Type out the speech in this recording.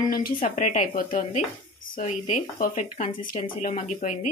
నుంచి సపరేట్ అయిపోతుంది. సో ఇదే పర్ఫెక్ట్ కన్సిస్టెన్సీలో మగ్గిపోయింది.